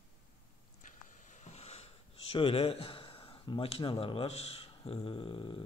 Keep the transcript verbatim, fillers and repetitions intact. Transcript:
Şöyle makineler var. Ee,